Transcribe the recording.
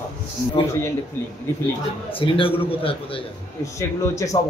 Oxygen refilling. সিলিন্ডারগুলো কোথায় কোথায় যাবে? সেগুলো হচ্ছে সব।